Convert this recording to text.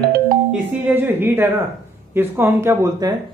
इसीलिए जो हीट है ना, इसको हम क्या बोलते हैं?